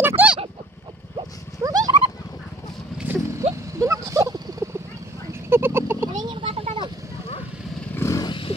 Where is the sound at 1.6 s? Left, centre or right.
Right.